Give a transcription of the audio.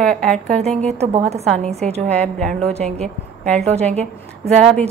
Add कर देंगे तो बहुत आसानी से जो है ब्लेंड हो जाएंगे, मेल्ट हो जाएंगे। ज़रा भी।